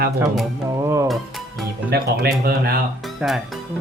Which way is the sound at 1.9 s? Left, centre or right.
Right.